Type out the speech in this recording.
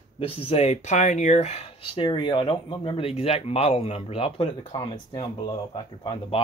This is a Pioneer stereo. I don't remember the exact model numbers. I'll put it in the comments down below if I can find the box.